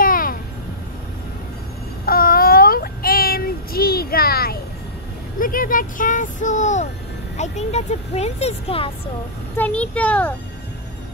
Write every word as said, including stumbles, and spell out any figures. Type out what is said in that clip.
Yeah. O M G, guys. Look at that castle. I think that's a princess castle. Juanito.